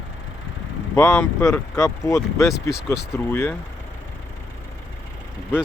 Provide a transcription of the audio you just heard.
Бампер, капот без піскострує. Без